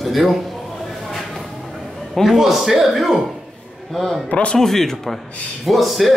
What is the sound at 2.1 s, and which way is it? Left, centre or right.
Speech, centre.